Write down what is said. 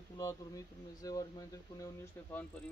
Adormitul Dumnezeu, Arhimandritul Neonil Ștefan, Părinte.